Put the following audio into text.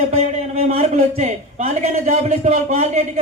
77, 80 మార్కులు వచ్చాయి. వాళ్ళకైనా జాబులు ఇస్తే వాళ్ళు క్వాలిటీ.